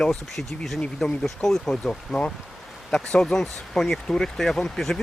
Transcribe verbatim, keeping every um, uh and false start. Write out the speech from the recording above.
Osób się dziwi, że niewidomi do szkoły chodzą. No, tak sądząc po niektórych, to ja wątpię, że